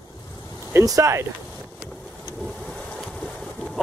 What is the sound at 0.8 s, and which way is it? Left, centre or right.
Speech, right.